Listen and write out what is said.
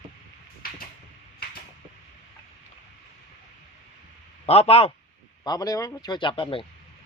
เปาเปาเปามานี่มาช่วยจับแป๊บหนึ่ง